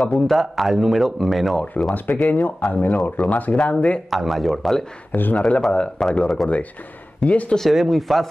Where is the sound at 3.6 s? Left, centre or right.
Left.